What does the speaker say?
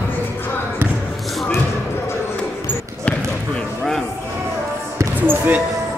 Start playing around. 2 zip.